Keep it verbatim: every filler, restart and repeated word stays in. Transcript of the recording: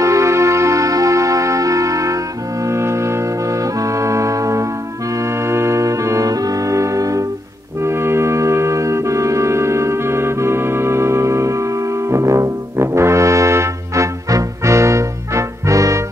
(no speech)